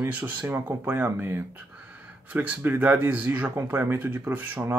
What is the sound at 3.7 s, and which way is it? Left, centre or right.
Speech, right.